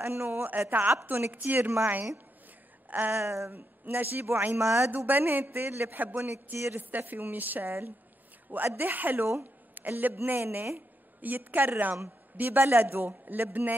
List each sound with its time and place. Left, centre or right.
0.0 s speech: right
0.5 s a woman's voice: right
1.6 s a woman's voice: right
3.1 s speech: right
3.5 s a woman's voice: right
4.9 s a woman's voice: right
6.2 s a woman's voice: right
8.7 s a woman's voice: right
9.4 s a sound: right
10.2 s a woman's voice: right
11.1 s a woman's voice: right